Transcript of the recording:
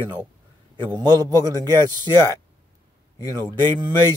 If a motherfucker done got shot, you know, they may